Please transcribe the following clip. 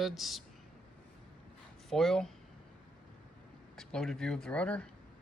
Foil, exploded view of the rudder.